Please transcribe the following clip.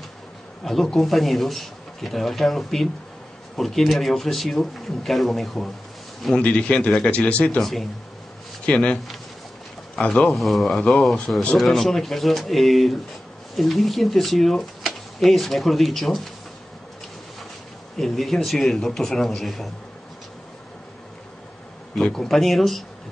A dos compañeros que trabajaban en los PIL porque él le había ofrecido un cargo mejor. ¿Un dirigente de acá Chilecito? Sí. ¿Quién es? A dos personas que el dirigente ha sido, es mejor dicho, el dirigente ha sido el doctor Fernando Reja. Los compañeros.